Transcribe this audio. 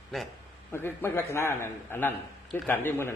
แน่ มันคือมันลักษณะอันนั้นคือกันที่มื้อนั้น